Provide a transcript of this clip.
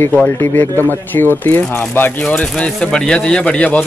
Quality भी एकदम अच्छी होती है। हाँ, बाकी और इसमें इससे बढ़िया चाहिए, बढ़िया बहुत।